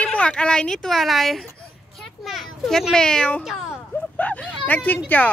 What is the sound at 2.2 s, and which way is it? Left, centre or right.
Children playing, centre.